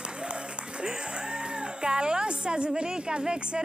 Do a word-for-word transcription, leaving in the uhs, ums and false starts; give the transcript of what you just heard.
Καλώς σας βρήκα, δεν ξέρω.